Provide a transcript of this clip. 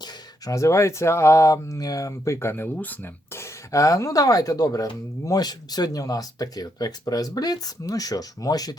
Що називається, а пика не лусне. Ну, давайте, добре. Сьогодні у нас такий от експрес-бліц. Ну що ж, мощі.